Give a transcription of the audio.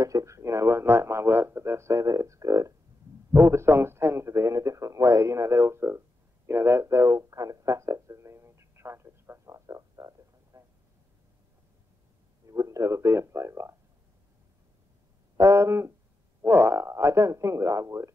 Critics, you know, won't like my work, but they'll say that it's good. All the songs tend to be in a different way, you know, they're all sort of, you know, they're all kind of facets of me trying to express myself about different things. You wouldn't ever be a playwright? Well, I don't think that I would.